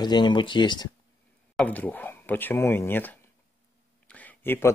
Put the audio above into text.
Где-нибудь есть. А вдруг? Почему и нет? И